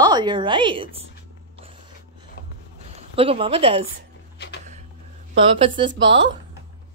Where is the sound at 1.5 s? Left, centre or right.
Centre.